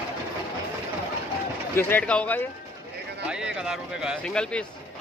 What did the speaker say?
किस रेट का होगा ये? भाई 1000 रुपये का है। Single piece.